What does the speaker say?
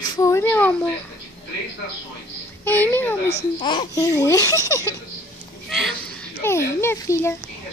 Foi, meu amor. Ei, meu amorzinho. Ei, minha filha.